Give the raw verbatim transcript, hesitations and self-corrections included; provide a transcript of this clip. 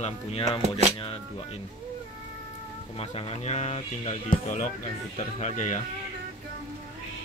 Lampunya modelnya dua in. Pemasangannya tinggal dicolok dan putar saja ya.